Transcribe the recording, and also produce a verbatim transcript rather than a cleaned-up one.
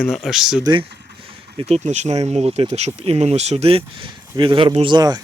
Аж сюди. І тут починаємо молотити, щоб іменно сюди від гарбуза.